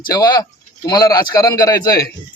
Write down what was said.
जेव्हा तुम्हाला राजकारण करायचंय.